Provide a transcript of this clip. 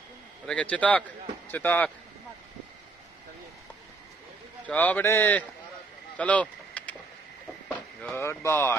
देखिए चेतक, चेतक, चलो बेटे चलो, गुड बॉय।